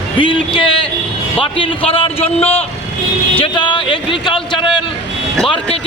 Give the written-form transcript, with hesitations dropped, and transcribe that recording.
বিলকে বাতিল করার জন্য, যেটা এগ্রিকালচারাল মার্কেটিং।